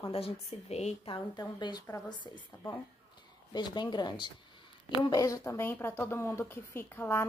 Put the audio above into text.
Quando a gente se vê e tal. Então, um beijo pra vocês, tá bom? Beijo bem grande. E um beijo também pra todo mundo que fica lá.